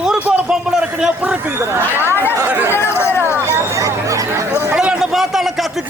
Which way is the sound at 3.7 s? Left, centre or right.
Right.